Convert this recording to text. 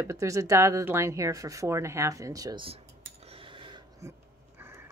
But there's a dotted line here for 4.5 inches.